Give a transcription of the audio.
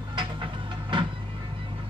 (no speech)